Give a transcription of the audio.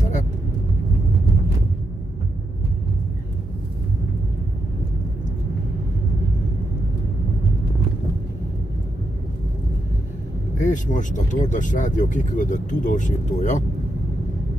Terep. És most a Tordas Rádió kiküldött tudósítója.